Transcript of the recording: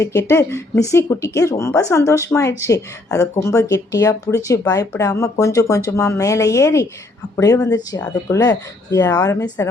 கேட்டு மிஸ்ஸி குட்டிக்கு ரொம்ப சந்தோஷமாயிடுச்சு. அதை கொம்பை கெட்டியாக பிடிச்சி பயப்படாமல் கொஞ்சம் கொஞ்சமாக மேலே ஏறி அப்படியே வந்துடுச்சு. அதுக்குள்ளே யாருமே.